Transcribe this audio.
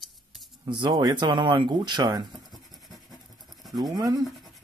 So, jetzt aber nochmal ein Gutschein. Blumen.